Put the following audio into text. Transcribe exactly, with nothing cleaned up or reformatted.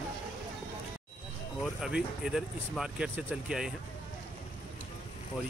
और अभी इधर इस मार्केट से चल के आए हैं। और।